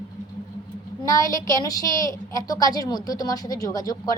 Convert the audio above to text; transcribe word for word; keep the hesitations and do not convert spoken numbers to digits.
না এলে কেন সে এত কাজের মধ্যেও তোমার সাথে যোগাযোগ করা?